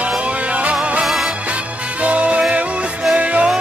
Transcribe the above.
Moja, tvoje usne.